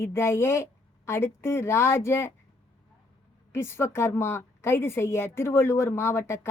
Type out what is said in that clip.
இதைய அடுத்து ராஜ பிஸ்வகர்மா கைது செய்ய திருவள்ளூர் மாவட்ட.